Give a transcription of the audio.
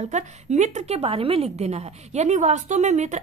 कर मित्र के बारे में लिख देना है। यानी वास्तव में मित्र।